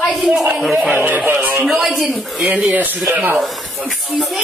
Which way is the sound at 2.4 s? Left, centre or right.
Right.